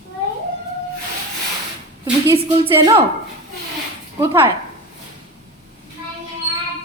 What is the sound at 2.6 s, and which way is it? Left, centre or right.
Speech, centre.